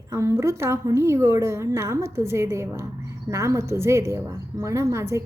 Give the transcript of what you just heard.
अमृताहुनी गोड नाम तुझे देवा, नाम तुझे देवा. मन माझे.